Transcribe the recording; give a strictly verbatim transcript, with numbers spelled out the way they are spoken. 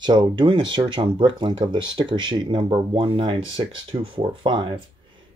So doing a search on BrickLink of the sticker sheet number one nine six two four five,